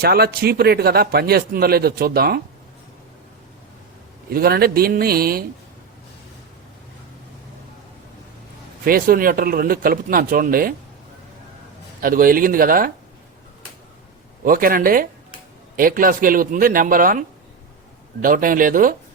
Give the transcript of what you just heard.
చాలా cheap rate కదా, పనిచేస్తుందో లేదో చూద్దాం. ఇదిగోనండి, దీన్ని ఫేసు న్యూట్రల్ రెండు కలుపుతున్నాను చూడండి. అదిగో వెలిగింది కదా. ఓకేనండి, ఏ క్లాస్కి వెలుగుతుంది, నెంబర్ 1, డౌట్ ఏం లేదు.